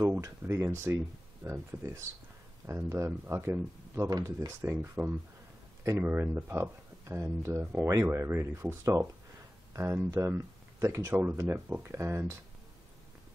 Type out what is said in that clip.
VNC for this, and I can log on to this thing from anywhere in the pub, and or anywhere really, full stop, and take control of the netbook and